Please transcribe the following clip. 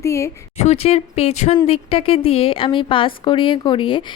দিয়ে সূচের পেছন দিকটাকে দিয়ে আমি পাস করিয়ে করিয়ে।